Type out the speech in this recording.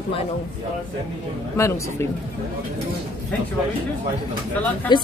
Meinung. Meinungszufrieden. Ist